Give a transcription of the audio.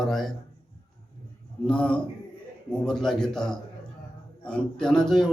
आहे न मोबदला घेता आणि त्यांना जर.